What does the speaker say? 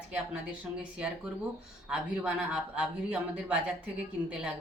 আজকে আপনাদের সঙ্গে শেয়ার করব। আবিরই আমাদের বাজার থেকে কিনতে লাগবে।